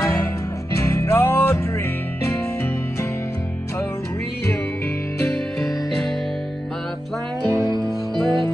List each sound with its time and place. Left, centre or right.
0.0 s music: left
7.5 s music: right
7.8 s music: centre